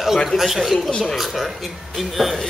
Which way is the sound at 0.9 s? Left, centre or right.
Centre.